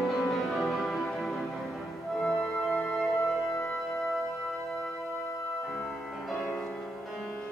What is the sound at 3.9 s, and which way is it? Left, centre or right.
Music, centre.